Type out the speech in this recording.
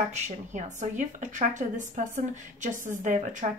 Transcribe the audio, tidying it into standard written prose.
Attraction here. So you've attracted this person just as they've attracted.